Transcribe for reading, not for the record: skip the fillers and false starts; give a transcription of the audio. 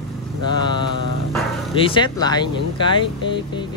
Reset lại những cái.